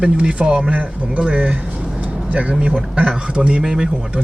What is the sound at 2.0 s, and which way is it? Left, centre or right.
Vehicle, right.